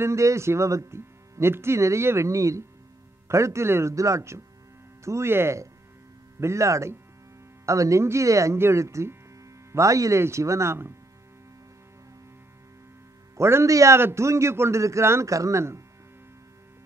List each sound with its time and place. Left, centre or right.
0.0 s speech: right
3.9 s speech: right
8.5 s speech: right
13.4 s speech: right
13.7 s speech: right
13.9 s speech: right